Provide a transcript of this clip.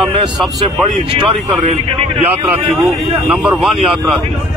में सबसे बड़ी हिस्टोरिकल रेल यात्रा थी, वो नंबर 1 यात्रा थी।